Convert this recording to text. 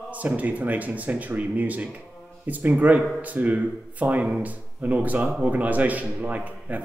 17th and 18th century music. It's been great to find an organisation like